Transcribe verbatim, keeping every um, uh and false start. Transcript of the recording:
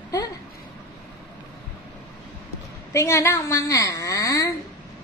Tiên ơi, nó không ăn hả?